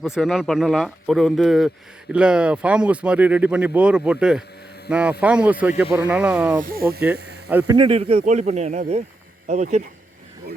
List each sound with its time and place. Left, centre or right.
0.0 s speech: centre
6.6 s speech: right
7.7 s a man's voice: right